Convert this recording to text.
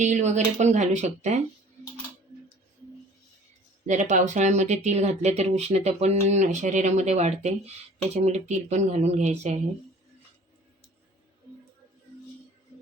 तीळ वगैरे पण घालू शकता. जरा पावसाळ्यामध्ये तीळ घातले तर उष्णता पण शरीरामध्ये वाढते, त्याच्यामुळे तीळ पण घालून घ्यायचं आहे.